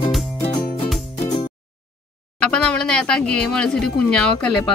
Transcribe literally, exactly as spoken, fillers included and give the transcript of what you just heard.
അപ്പൊ നമ്മൾ നേരത്തെ ആ ഗെയിം കളിച്ചിട്ട് കുഞ്ഞാവക്കല്ലേ.